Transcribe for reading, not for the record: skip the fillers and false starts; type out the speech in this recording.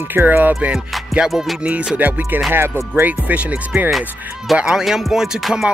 Care of and got what we need so that we can have a great fishing experience. But I am going to come out.